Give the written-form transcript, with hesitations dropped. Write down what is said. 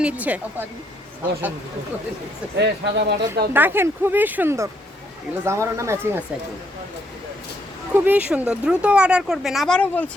নিচ্ছে। দেখেন খুবই সুন্দর। এগুলো জামার না ম্যাচিং আছে একদম। খুবই সুন্দর, দ্রুত অর্ডার করবেন, আবারও বলছি।